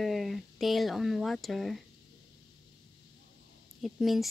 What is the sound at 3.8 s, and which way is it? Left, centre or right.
Speech, centre.